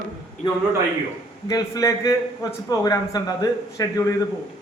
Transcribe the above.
ഇനി ഒന്നുകൂടെ ട്രൈ ചെയ്യോ? ഗൾഫിലേക്ക് കുറച്ച് പ്രോഗ്രാംസ് ഉണ്ട്, അത് ഷെഡ്യൂൾ ചെയ്ത് പോകും.